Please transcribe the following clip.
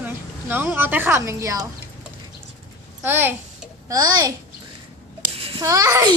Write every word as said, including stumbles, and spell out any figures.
น้องเอาแต่ขำอย่างเดียว เฮ้ย เฮ้ย เฮ้ย